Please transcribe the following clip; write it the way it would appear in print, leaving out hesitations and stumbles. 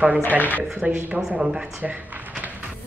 En Espagne. Faudrait que j'y pense avant de partir.